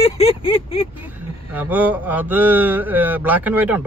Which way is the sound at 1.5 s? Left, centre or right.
Centre.